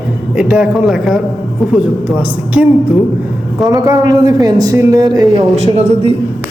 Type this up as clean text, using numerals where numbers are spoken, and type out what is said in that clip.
এটা এখন লেখার উপযুক্ত আছে। কিন্তু কোনো কারণে যদি পেন্সিলের এই অংশটা যদি